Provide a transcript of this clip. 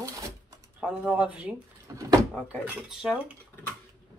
Gaan we het nog even zien. Oké, goed zo.